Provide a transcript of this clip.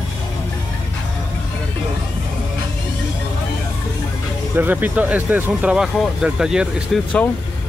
Les repito, este es un trabajo del taller Street Sound.